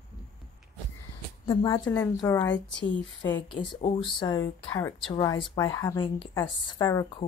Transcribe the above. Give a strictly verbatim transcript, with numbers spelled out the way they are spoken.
The Madeleine variety fig is also characterized by having a spherical.